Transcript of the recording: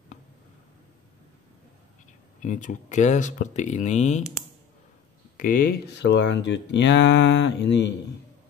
Ini juga seperti ini. Oke, selanjutnya ini.